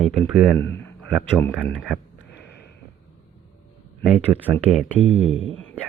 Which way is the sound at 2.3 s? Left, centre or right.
Left.